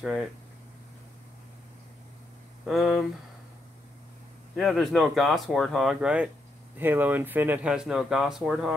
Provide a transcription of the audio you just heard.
Right? Yeah, there's no Gauss Warthog, right? Halo Infinite has no Gauss Warthog.